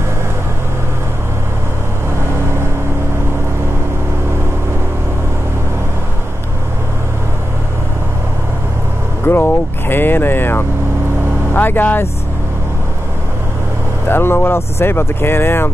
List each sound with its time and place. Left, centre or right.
9.2 s vehicle: left
11.5 s speech: left
14.0 s speech: left